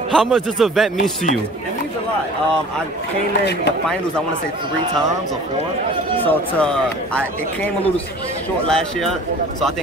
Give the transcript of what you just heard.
How much this event means to you? It means a lot. I came in the finals, I want to say 3 times or 4. So it came a little short last year. So I think.